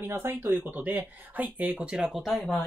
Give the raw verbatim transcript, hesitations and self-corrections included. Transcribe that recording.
びなさいということで、はい、えー、こちら答えは。